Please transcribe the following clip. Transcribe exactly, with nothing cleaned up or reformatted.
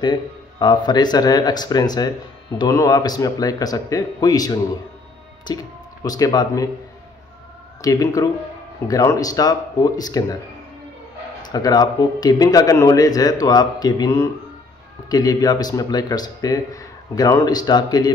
हैं। आप फ्रेशर है, एक्सपीरियंस है, दोनों आप इसमें अप्लाई कर सकते हैं, कोई इश्यू नहीं है, ठीक है। उसके बाद में cabin crew, ground staff और स्कैनर। अगर आपको केबिन का अगर नॉलेज है तो आप केबिन के लिए भी आप इसमें अप्लाई कर सकते हैं, ग्राउंड स्टाफ के लिए।